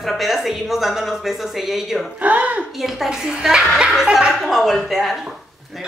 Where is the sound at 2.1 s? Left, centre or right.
Right.